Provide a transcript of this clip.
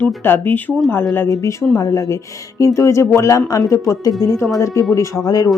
রোদ্দুরটা ভীষণ ভালো লাগে, ভীষণ ভালো লাগে। কিন্তু ওই যে বললাম, আমি তো প্রত্যেক দিনই তোমাদেরকে বলি সকালে।